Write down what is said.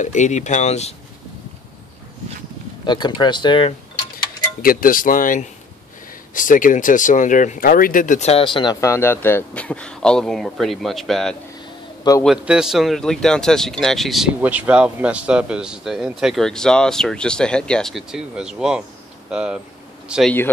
80 pounds of compressed air. Get this line, stick it into a cylinder. I already did the test and I found out that all of them were pretty much bad. But with this cylinder leakdown test, you can actually see which valve messed up. Is the intake or exhaust, or just a head gasket too as well. Say you